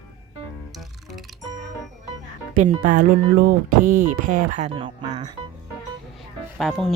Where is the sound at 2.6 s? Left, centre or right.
Right.